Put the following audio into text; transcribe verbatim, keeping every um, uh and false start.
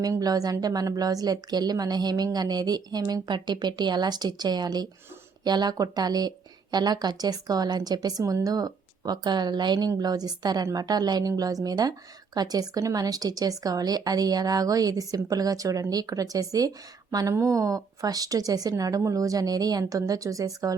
Hemming blouse అంటే మన బ్లౌజులు ఎత్తుకెళ్ళి మన హెమ్మింగ్ అనేది హెమ్మింగ్ పట్టి పెట్టి ఎలా స్టిచ్ చేయాలి, ఎలా కుట్టాలి, ఎలా కట్ చేసుకోవాలని చెప్పేసి ముందు ఒక లైనింగ్ బ్లౌజ్ ఇస్తారనమాట. లైనింగ్ బ్లౌజ్ మీద కట్ చేసుకుని మనం స్టిచ్ చేసుకోవాలి. అది ఎలాగో ఇది సింపుల్గా చూడండి. ఇక్కడ వచ్చేసి మనము ఫస్ట్ వచ్చేసి నడుము లూజ్ అనేది ఎంత ఉందో చూసేసుకోవాలి.